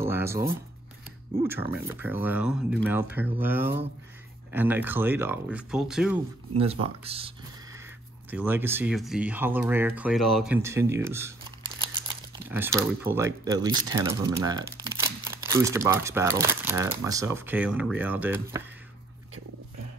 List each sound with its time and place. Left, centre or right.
0.0 s a sound: centre
1.4 s speech: centre
6.5 s speech: centre
8.3 s speech: centre
12.4 s speech: centre